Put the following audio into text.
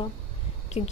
क्योंकि।